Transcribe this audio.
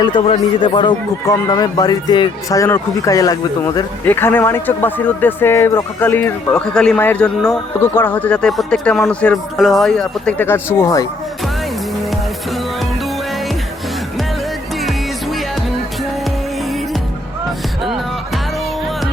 তোমরা নিয়ে যেতে পারো খুব কম দামে, বাড়িতে সাজানোর খুবই কাজে লাগবে তোমাদের। এখানে মানিকচকবাসীর উদ্দেশ্যে রক্ষাকালী মায়ের জন্য যজ্ঞ করা হচ্ছে, যাতে প্রত্যেকটা মানুষের ভালো হয় আর প্রত্যেকটা কাজ শুভ হয়। Finding life along the way, melodies we haven't played. No, I don't want.